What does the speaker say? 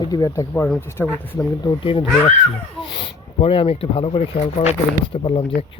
Teddy বিয়ারটাকে পরানোর চেষ্টা করতেছিলাম, কিন্তু ও টেনে ধরে রাখছিল। পরে আমি একটু ভালো করে খেয়াল করার পরে বুঝতে পারলাম যে।